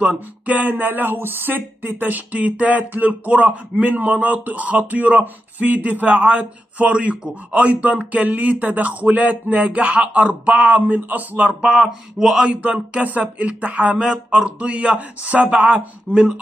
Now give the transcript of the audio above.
كان له 6 تشتيتات للكرة من مناطق خطيرة في دفاعات فريقه. أيضا كان ليه تدخلات ناجحة 4 من أصل 4، وأيضا كسب التحامات أرضية 7 من